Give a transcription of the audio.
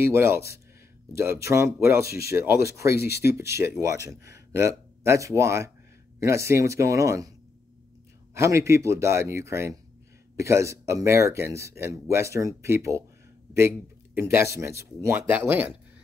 What else? Trump, what else you shit? All this crazy, stupid shit you're watching. Yep. That's why you're not seeing what's going on. How many people have died in Ukraine? Because Americans and Western people, big investments, want that land.